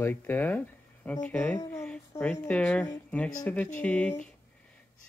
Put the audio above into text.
Like that. Okay. Right there, next to the cheek.